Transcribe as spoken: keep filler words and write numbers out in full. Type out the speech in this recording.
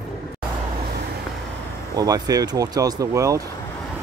One of my favourite hotels in the world.